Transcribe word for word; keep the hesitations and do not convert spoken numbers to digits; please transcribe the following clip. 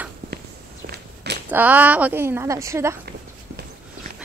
走啊，我给你拿点吃的。